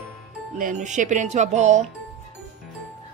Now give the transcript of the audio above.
And then we shape it into a ball.